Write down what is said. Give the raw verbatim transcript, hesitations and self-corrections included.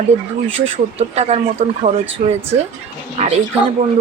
আমাদের দুইশো সত্তর টাকার মতন খরচ হয়েছে। আর এইখানে বন্ধু।